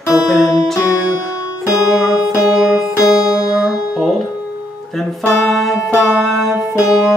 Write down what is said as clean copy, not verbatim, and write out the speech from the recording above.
Open 2, 4, 4, 4, hold. Then 5, 5, 4.